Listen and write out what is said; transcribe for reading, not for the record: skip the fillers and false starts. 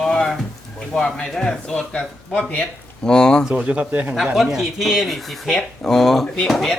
สิบอกให้เด้อโสดกับบ่เผ็ด อ๋อ โสดอยู่ครับแต่ห่าง ถ้าคนขี่ที่นี่สิเผ็ด อ๋อ พริกเผ็ด